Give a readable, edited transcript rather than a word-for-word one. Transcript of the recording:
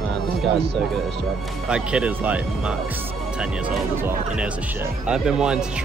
Man, this guy's so good at his job. That kid is like max 10 years old as well. He knows his shit. I've been wanting to